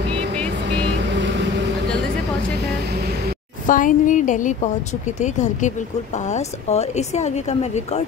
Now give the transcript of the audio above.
की पेस की और जल्दी से पहुँचे घर। फाइनली दिल्ली पहुंच चुके थे, घर के बिल्कुल पास, और इससे आगे का मैं रिकॉर्ड।